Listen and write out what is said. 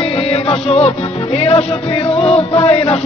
I našu pirupa i našu.